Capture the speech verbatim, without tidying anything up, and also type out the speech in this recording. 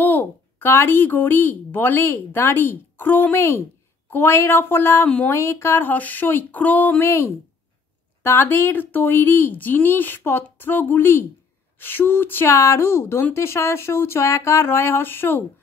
ও কারিগরি বলে দাঁড়ি ক্রমেই, কয়ের ফলা ময়েকার হস্যই ক্রমেই তাদের তৈরি জিনিসপত্রগুলি সুচারু, দন্তে সয়সৌ চয়াকার রয় হস্যৌ।